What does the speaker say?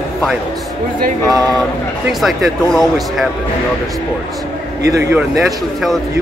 Finals. Things like that don't always happen in other sports. Either you're naturally talented, you